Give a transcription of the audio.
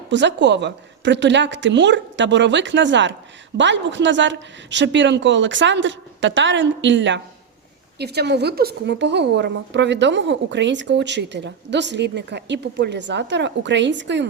Пузакова, Притуляк Тимур та Боровик Назар, Бальбук Назар, Шапіренко Олександр, Татарин Ілля. І в цьому випуску ми поговоримо про відомого українського учителя, дослідника і популяризатора української